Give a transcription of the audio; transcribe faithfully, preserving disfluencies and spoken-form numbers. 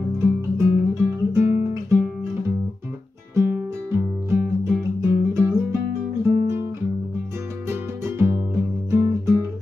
(no speech)